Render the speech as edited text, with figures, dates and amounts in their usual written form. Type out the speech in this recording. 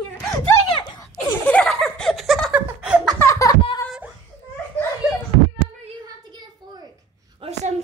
Dang it! Remember, you have to get a fork or some.